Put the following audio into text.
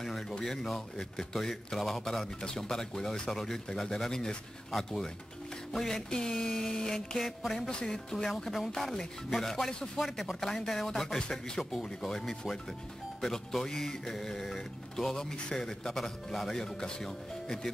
Años en el gobierno, trabajo para la Administración para el Cuidado y Desarrollo Integral de la Niñez, ACUDEN. Muy bien, ¿y en qué, por ejemplo, si tuviéramos que preguntarle, ¿cuál es su fuerte? ¿Por qué la gente debe votar por usted? El servicio público es mi fuerte, pero todo mi ser está para la área de educación. Entiendo.